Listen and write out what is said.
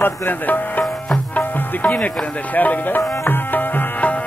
کریندے تے کیویں کریندے؟ شعر لکھدا ہے۔